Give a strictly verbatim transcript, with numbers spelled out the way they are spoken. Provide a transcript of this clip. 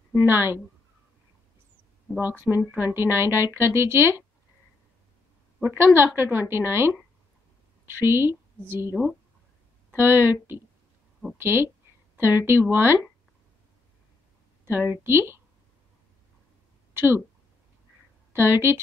nine. Box में twenty nine right कर दीजिए। What comes after twenty-nine? three, zero, thirty. Okay, thirty-one, thirty-two, thirty-three.